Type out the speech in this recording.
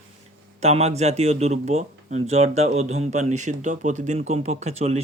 তামাক জাতীয় দ্রব্য, জর্দা ও ধূমপান নিষিদ্ধ। প্রতিদিন কমপক্ষে 40।